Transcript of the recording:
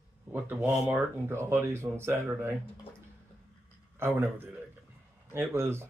Went to Walmart and to Aldi's on Saturday. I will never do that again. It was.